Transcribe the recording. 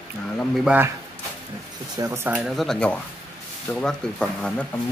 53. Chiếc xe có size nó rất là nhỏ cho các bác từ khoảng 1m50.